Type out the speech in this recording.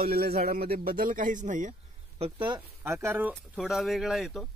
लावलेल्या झाडामध्ये बदल काहीच नाहीये, फक्त आकार थोडा वेगळा येतो.